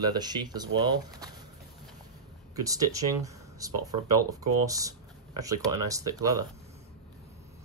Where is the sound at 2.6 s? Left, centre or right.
Centre.